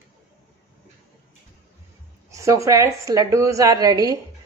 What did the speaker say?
So friends, laddoos are ready.